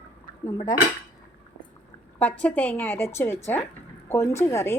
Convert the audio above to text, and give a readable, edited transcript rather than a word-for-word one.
നമ്മുടെ പച്ച തേങ്ങ അരച്ച് വെച്ച കൊഞ്ച് കറി.